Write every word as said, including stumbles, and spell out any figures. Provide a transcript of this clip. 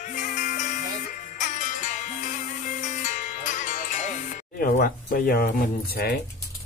Rồi các bạn, bây giờ mình sẽ.